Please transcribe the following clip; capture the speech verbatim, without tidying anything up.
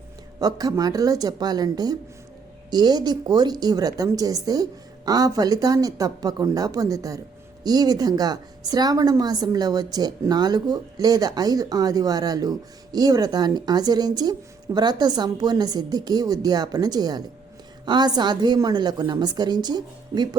ఒక్క మాటలో చెప్పాలంటే ఏది కోరి ఈ వ్రతం చేస్తే ఆ ఫలితాన్ని తప్పకుండా పొందుతారు. ఈ విధంగా శ్రావణ మాసంలో వచ్చే నాలుగు లేదా ఐదు ఆదివారాలు ఈ వ్రతాన్ని ఆచరించి వ్రత సంపూర్ణ సిద్ధికి ఉద్యాపన చేయాలి. ఆ సాధ్వీమణులకు నమస్కరించి విప్రు.